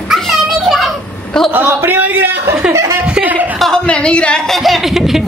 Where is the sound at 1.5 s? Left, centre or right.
Right.